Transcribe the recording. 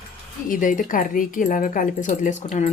ఇదైతే కర్రీకి ఇలాగ కలిపేసి వదిలేసుకున్నాను.